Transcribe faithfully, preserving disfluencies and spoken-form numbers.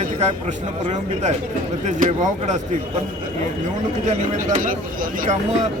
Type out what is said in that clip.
काय प्रश्न प्रलंबित आहेत तर ते जयभावाकडे असतील, पण निवडणुकीच्या निमित्तानं ही कामं.